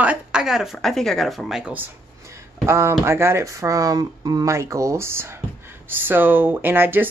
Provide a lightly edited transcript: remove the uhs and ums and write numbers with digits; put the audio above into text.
I got it. I think I got it from Michael's. I got it from Michael's. So, and I just